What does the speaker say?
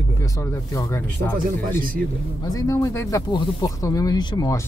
O pessoal deve ter organizado. Estão fazendo parecido. Né? Mas aí não, mas daí da porra do portão mesmo a gente mostra.